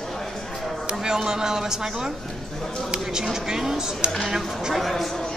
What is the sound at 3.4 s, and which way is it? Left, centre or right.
Speech, centre.